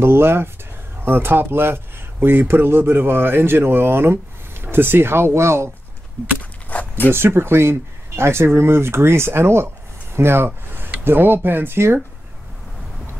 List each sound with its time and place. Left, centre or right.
0.0 s speech: right
6.7 s zipper: left
7.1 s speech: right
10.1 s a sound: right
11.1 s speech: right